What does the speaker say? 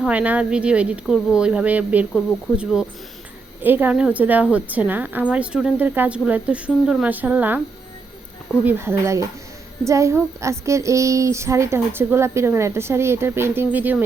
হয় না video edit করব, ওইভাবে বের করব, খুঁজবো, এই কারণে হচ্ছে দেওয়া হচ্ছে না। আমার স্টুডেন্টদের কাজগুলো এত সুন্দর মাশাআল্লাহ, খুবই ভালো লাগে। যাই হোক, আজকের এই শাড়িটা হচ্ছে গোলাপি রঙের একটা শাড়ি। এটার পেন্টিং ভিডিও।